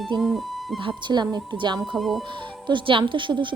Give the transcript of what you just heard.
দিন ভাবছিলাম একটু জাম খাবো, তো জাম তো শুধু।